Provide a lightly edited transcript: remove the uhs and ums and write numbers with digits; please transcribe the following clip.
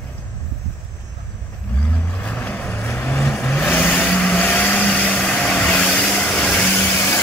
(no speech)